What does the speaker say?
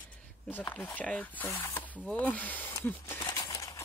заключается в